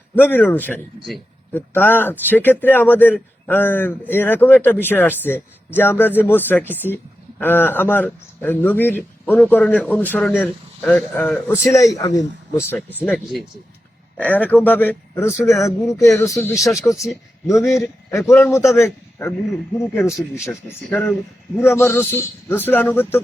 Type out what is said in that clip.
নবীর অনুসারী। জি। তো তা সেক্ষেত্রে আমাদের এরকম একটা বিষয় আসছে যে আমরা যে মোচ রাখিছি, আমার নবীর অনুকরণে অনুসরণের ওসিলাই আমি মোচ রাখিছি নাকি? জি জি। এরকম ভাবে রসুল গুরুকে রসুল বিশ্বাস করছি, নবীর কোরআন মোতাবেক গুরুকে রসুল বিশ্বাস করছি, কারণ গুরু আমার রসুল, রসুল আনুগত্য।